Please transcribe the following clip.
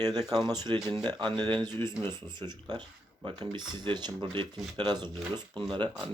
Evde kalma sürecinde annelerinizi üzmüyorsunuz çocuklar. Bakın biz sizler için burada etkinlikler hazırlıyoruz. Bunları